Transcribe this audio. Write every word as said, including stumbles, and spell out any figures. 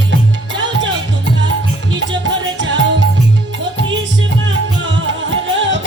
যাও যাও তোমরা নিজ ঘরে যাও, পতি সেবা করো।